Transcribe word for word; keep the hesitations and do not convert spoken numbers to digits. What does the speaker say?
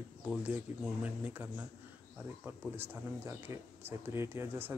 बोल दिया कि मूवमेंट नहीं करना है। अरे पर पुलिस थाने में जाके सेपरेट या जैसा।